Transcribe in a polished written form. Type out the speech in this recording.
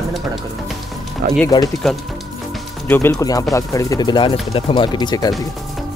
मैंने पड़ा करूँ। ये गाड़ी थी कल जो बिल्कुल यहाँ पर आके खड़ी थी, बिलाल ने इसको धक्का मार के पीछे कर दिया।